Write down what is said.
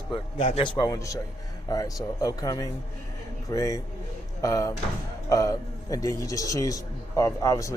Gotcha. That's what I wanted to show you. All right, so upcoming, create, and then you just choose, obviously.